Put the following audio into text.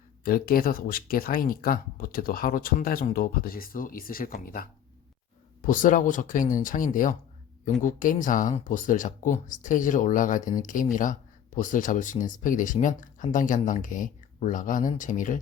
10개에서 50개 사이니까 못해도 하루 1000다이 정도 받으실 수 있으실 겁니다. 보스라고 적혀있는 창인데요. 용국 게임상 보스를 잡고 스테이지를 올라가야 되는 게임이라 보스를 잡을 수 있는 스펙이 되시면 한 단계 한 단계 올라가는 재미를